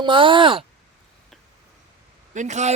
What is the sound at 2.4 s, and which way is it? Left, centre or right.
Speech, right.